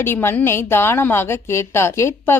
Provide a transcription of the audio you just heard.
அடி மண்ணை தானமாக கேட்டார். கேட்ப.